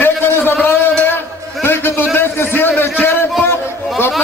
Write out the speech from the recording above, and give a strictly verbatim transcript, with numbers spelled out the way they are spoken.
Нека не забравяме, тъй като днес си имаме черен пъп в.